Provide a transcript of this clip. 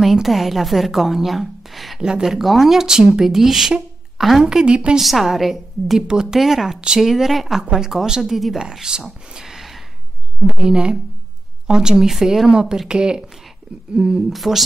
È la vergogna. La vergogna ci impedisce anche di pensare di poter accedere a qualcosa di diverso. Bene, oggi mi fermo perché forse